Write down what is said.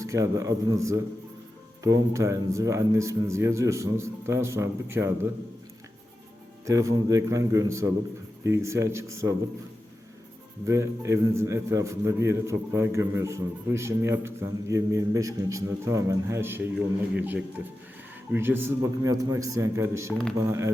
Kağıda adınızı, doğum tarihinizi ve anne isminizi yazıyorsunuz. Daha sonra bu kağıdı telefonunuzda ekran görüntüsü alıp, bilgisayar çıktısı alıp ve evinizin etrafında bir yere toprağa gömüyorsunuz. Bu işlemi yaptıktan 20-25 gün içinde tamamen her şey yoluna girecektir. Ücretsiz bakım yaptırmak isteyen kardeşlerim bana